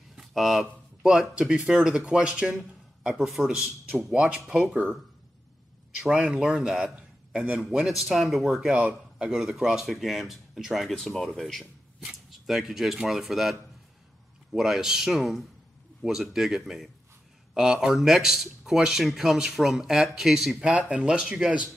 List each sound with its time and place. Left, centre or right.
0.1 s a sound: centre
1.0 s speech: centre
6.1 s speech: right; by 8.6 s centre
8.6 s speech: centre
20.6 s speech: centre